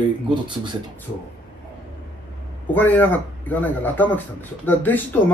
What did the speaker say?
ごと潰せと。そう。お金いかないから頭きたんでしょ。だから弟子と。